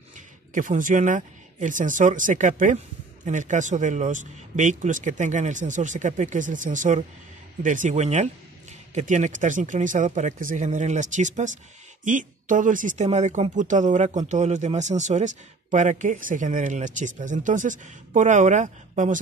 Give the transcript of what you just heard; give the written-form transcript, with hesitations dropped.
Que funciona el sensor CKP, en el caso de los vehículos que tengan el sensor CKP, que es el sensor del cigüeñal, que tiene que estar sincronizado para que se generen las chispas, y todo el sistema de computadora con todos los demás sensores para que se generen las chispas. Entonces, por ahora vamos